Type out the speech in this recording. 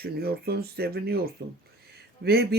Düşünüyorsun, seviniyorsun. Ve bir